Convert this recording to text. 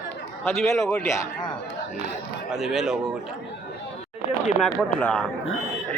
10,000 ఒకటి. 10,000 ఒక్కొక్కటి. చెప్తే మేకపోతులా?